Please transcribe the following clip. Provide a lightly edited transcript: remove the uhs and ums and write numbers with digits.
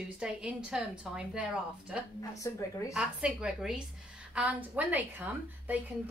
Tuesday in term time thereafter. At St Gregory's. At St Gregory's. And when they come, they can